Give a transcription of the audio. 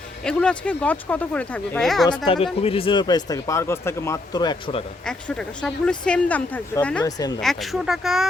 এগুলো আজকে গজ কত করে থাকবে ভাইয়া? গজ থাকবে খুবই রিজনেবল প্রাইস থাকে, পার গজ থাকে মাত্র 100 টাকা। 100 টাকা, সবগুলো সেম দাম থাকবে তাই না? 100 টাকা।